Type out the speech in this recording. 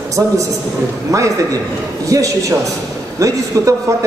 За місяць, наприклад. Mai este timp. Є ще час. Noi discutăm foarte